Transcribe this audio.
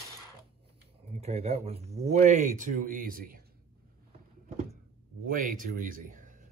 Okay, that was way too easy. Way too easy.